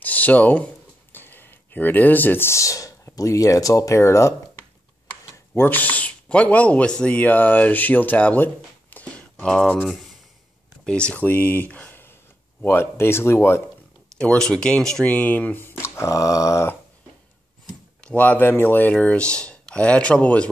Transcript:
So here it is. It's, I believe, yeah, it's all paired up. Works quite well with the Shield tablet. Basically what? It works with GameStream, a lot of emulators. I had trouble with